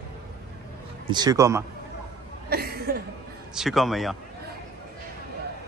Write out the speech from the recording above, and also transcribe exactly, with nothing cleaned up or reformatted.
你吃过吗？吃过没有？